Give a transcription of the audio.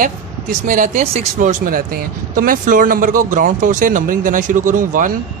किस में रहते हैं, 6 फ्लोर्स में रहते हैं। तो मैं फ्लोर नंबर को ग्राउंड फ्लोर से नंबरिंग देना शुरू करूँ, 1।